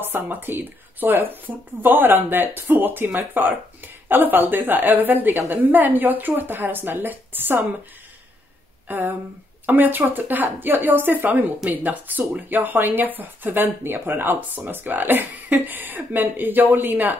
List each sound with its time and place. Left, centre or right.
0.0 s speech: right
8.8 s speech: right